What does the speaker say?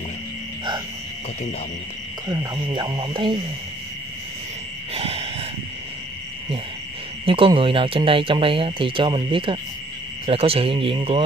Có tiếng động. Có tiếng động vọng mà không thấy. Yeah. Nếu có người nào trên đây, trong đây á, thì cho mình biết á, là có sự hiện diện của.